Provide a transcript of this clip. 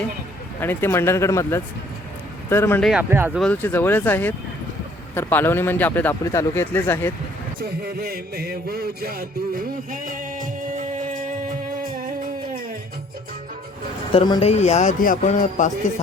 आणि ते मंडणगडमधलंच. तर मंडळी, आपल्या आजूबाजूचे जवळच आहेत. तर पालवणी म्हणजे आपल्या दापोली तालुक्यातलेच आहेत. चेहरे में वो जादू है. तर मंडळी, याआधी आपण 5 ते 6.